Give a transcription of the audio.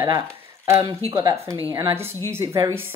Like that. He got that for me, and I just use it very